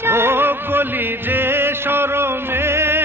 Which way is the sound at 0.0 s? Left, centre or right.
Right.